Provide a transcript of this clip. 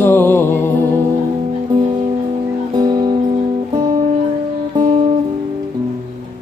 Soul.